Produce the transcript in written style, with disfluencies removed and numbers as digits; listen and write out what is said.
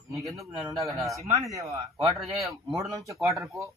నీకెందుకు, నేను ఉండా కదా. సింహాన్ని చేయవా? క్వార్టర్ చేయ, 3 నుంచి క్వార్టర్కు.